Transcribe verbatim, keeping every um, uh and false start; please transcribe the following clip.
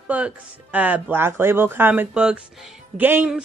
Books, uh, Black Label comic books, games.